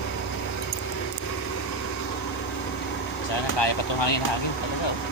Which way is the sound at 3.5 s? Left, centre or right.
Left.